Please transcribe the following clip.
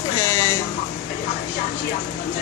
OK。